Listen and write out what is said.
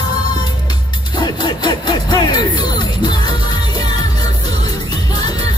Hey, hey, hey, hey, hey!